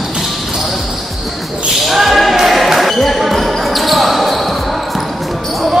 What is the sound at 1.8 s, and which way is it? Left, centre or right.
Basketball bounce, centre.